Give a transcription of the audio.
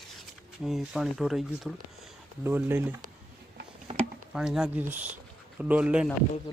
એ પાણી ઢોરાઈ ગયું થોડું, ડોલ લઈ લે. પાણી નાખી દીધું, ડોલ લઈને આપણે.